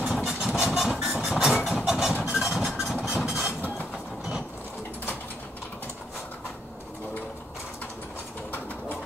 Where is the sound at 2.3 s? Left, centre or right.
Centre.